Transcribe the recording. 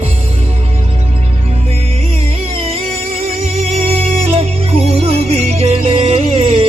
നീലക്കുരുവികളെ.